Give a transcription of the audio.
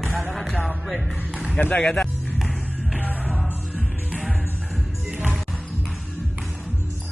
Kala ko chopper. Ganda, ganda.